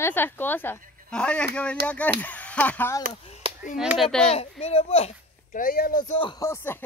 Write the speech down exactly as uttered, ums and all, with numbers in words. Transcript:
Esas cosas. Ay, es que venía cansado. Y mire pues, mire pues, traía los ojos.